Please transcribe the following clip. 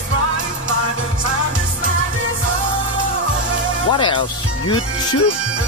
What else? YouTube?